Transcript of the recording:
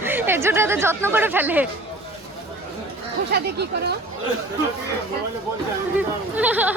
এর জন্য এত যত্ন করে ফেলে। খোসা দিয়ে কি করো?